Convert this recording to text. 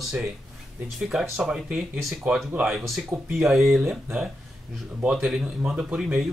Você identificar que só vai ter esse código lá. E você copia ele, né? Bota ele e manda por e-mail.